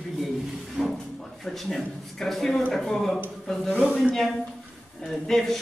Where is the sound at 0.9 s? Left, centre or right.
Centre.